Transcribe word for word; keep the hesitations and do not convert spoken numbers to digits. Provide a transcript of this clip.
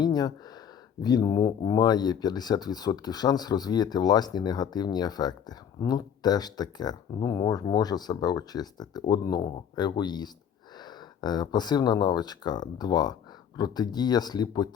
Він му- має п'ятдесят відсотків шанс розвіяти власні негативні ефекти. Ну, теж таке. Ну, мож, може себе очистити. Одного. Егоїст. Е, Пасивна навичка два. Протидія сліпоті.